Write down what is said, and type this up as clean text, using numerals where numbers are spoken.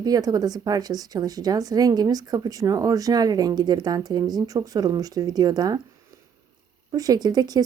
Bir yatak odası parçası çalışacağız. Rengimiz cappuccino, orijinal rengidir dantelimizin. Çok sorulmuştu videoda. Bu şekilde.